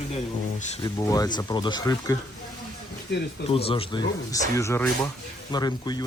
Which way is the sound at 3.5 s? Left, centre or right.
Centre.